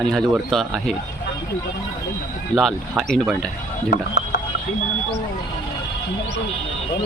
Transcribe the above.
आणि हा जो वरचा आहे लाल, हा एंड पॉईंट आहे झेंडा.